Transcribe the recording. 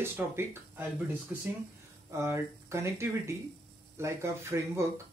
This topic I'll be discussing connectivity like a framework.